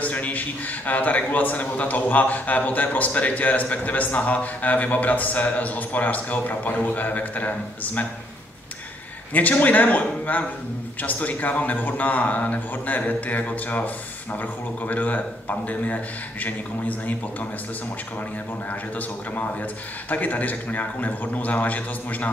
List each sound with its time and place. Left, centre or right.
0.0 s a man's voice: left
9.3 s a man's voice: left
18.7 s a man's voice: left